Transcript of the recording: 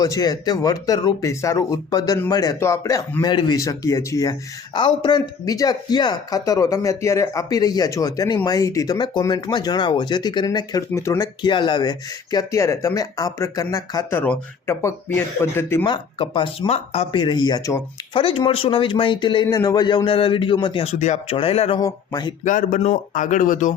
છે તે વળતર રૂપે સારું ઉત્પાદન મળે તો આપણે મેળવી શકીએ છીએ. આ ઉપરાંત બીજા કયા ખાતરો તમે અત્યારે આપી રહ્યા છો તેની માહિતી તમે કોમેન્ટમાં જણાવો, જેથી કરીને ખેડૂત મિત્રોને ખ્યાલ આવે કે અત્યારે તમે આ પ્રકારના ખાતરો ટપક પિયત પદ્ધતિમાં કપાસમાં આપી રહ્યા છો. ફરી જ મળશું નવી જ માહિતી લઈને નવા જ આવનારા વિડીયોમાં. ત્યાં સુધી આપ જોડાયેલા રહો, માહિતગાર બનો, આગળ વધો.